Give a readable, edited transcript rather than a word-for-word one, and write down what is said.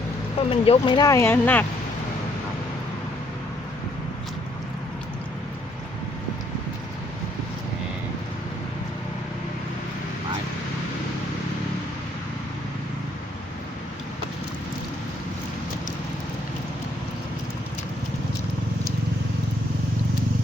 เพราะมันยกไม่ได้ไงหนัก ไป